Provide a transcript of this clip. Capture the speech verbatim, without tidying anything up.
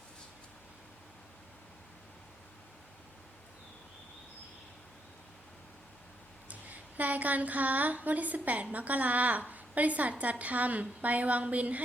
รายการค้าวันที่ สิบแปด มกรา บริษัทจัดทำใบวางบิล